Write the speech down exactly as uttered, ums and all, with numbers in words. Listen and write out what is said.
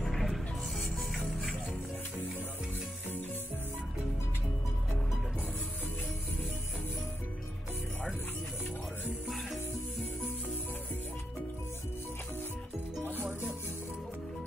It's hard to see in the water.